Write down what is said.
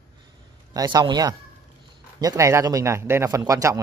Đây, xong rồi nhá. Nhấc cái này ra cho mình này, đây là phần quan trọng.